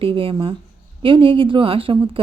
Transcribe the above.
ಅಮ್ಮ. ಇವನು ಹೇಗಿದ್ರು ಆಶ್ರಮದ.